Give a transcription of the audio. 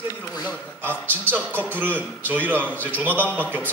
위로 올라간다. 아, 진짜 커플은 저희랑 이제 조나단밖에 없어.